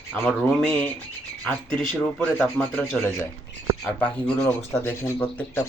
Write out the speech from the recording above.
আমার রুমে 38-এর উপরে তাপমাত্রা চলে যায়। আর পাখিগুলোর অবস্থা দেখেন, প্রত্যেকটা।